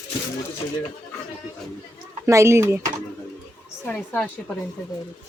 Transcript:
नाही लिहिली. 650 पर्यंत जाईल.